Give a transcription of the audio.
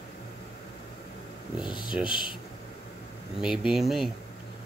This is just me being me.